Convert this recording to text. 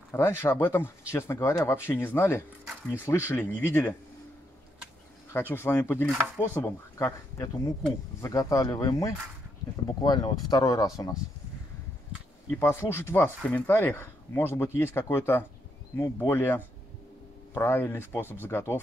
Раньше об этом, честно говоря, вообще не знали, не слышали, не видели. Хочу с вами поделиться способом, как эту муку заготавливаем мы. Это буквально вот второй раз у нас. И послушать вас в комментариях. Может быть, есть какой-то, более правильный способ заготовки.